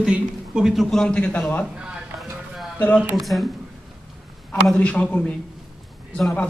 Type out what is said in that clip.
পবিত্র কোরআন থেকে তেলাওয়াত করছেন আমাদের সহকর্মী জনাব।